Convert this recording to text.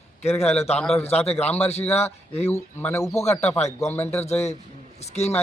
কেড়ে খাইলে তো আমরা যাতে গ্রামবাসীরা এই মানে উপকারটা পায়, গভর্নমেন্টের যে স্কিম।